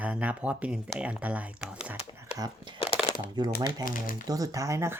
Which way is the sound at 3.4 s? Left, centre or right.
Right.